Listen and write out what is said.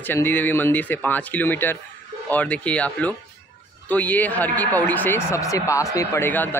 चंडी देवी मंदिर से 5 किलोमीटर। और देखिए आप लोग, तो ये हर की पौड़ी से सबसे पास में पड़ेगा।